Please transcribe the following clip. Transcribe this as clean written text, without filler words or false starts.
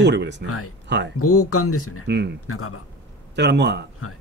暴力ですね。はい。はい。強姦ですよね。うん。半ば。だからまあ、はい。